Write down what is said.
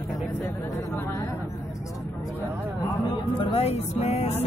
पर भाई इसमें।